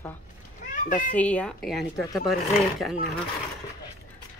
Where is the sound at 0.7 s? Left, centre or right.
Left.